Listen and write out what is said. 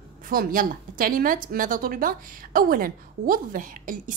مفهوم؟ يلا التعليمات، ماذا طلب؟ أولا وضح.